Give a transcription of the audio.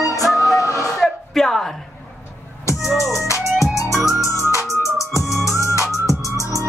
कर ले मुझसे प्यार।